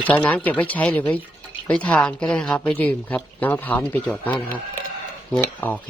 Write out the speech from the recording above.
จะน้ำเก็บไว้ใช้หรือไว้ทานก็ได้นะครับไว้ดื่มครับน้ำมะพร้าวมีประโยชน์มากนะครับ เนี่ยออก